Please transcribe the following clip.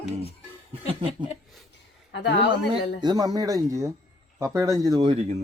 അതാവുന്നില്ലല്ലേ? ഇത് മമ്മിയുടെ ഇഞ്ചി, പപ്പയുടെ ഇഞ്ചി പോയിരിക്കുന്നു.